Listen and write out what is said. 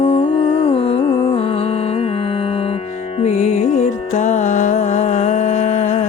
വീർത്ത.